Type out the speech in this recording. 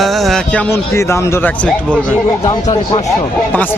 কেমন কি দাম দর রাখছেন একটু বলবেন? দাম চাচ্ছে 500। 5।